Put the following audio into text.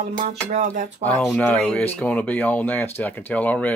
Mozzarella, that's why. Oh no, it's going to be all nasty. I can tell already.